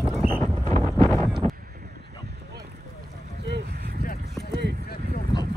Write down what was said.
2, 3.